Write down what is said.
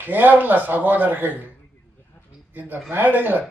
கேரள சகோதரர்கள் இந்த மேடையில.